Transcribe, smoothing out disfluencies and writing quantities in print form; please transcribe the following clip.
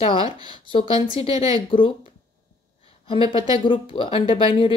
So consider a group. हमें पता है group under binary.